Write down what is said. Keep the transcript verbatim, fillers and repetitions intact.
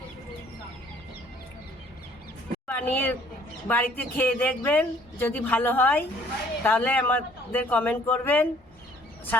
বানিয়ে বাড়িতে খেয়ে দেখবেন, যদি ভালো হয় তাহলে আমাদের কমেন্ট করবেন।